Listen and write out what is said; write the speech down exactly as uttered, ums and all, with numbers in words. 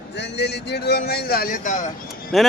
जनलेली दीड दोन महिने झाले दादा. नाही.